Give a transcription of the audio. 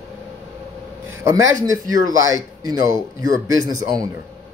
Imagine if you're like, you know, you're a business owner.